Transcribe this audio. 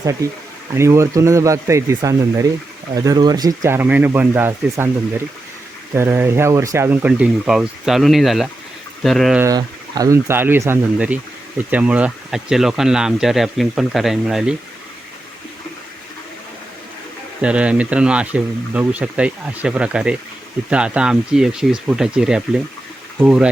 साठी आणि वरतूनच बघता येते सांदणदरी. दरवर्षी 4 महिने बंद असते सांदणदरी. तर ह्या वर्षी अजून कंटिन्यू पाऊस चालू नाही झाला, तर अजून चालू आहे सांदणदरी. त्याच्यामुळं आजच्या लोकांना आमच्या रॅपलिंग पण करायला मिळाली. तर मित्रांनो, असे बघू शकता, अशा प्रकारे इथं आता आमची 120 फुटाची रॅपलिंग होऊ राहिली.